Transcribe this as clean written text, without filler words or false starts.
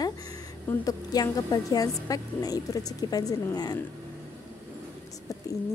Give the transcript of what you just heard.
Untuk yang kebagian spek, nah itu rezeki panjenengan. Seperti ini.